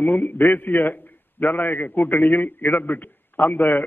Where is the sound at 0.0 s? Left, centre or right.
Left.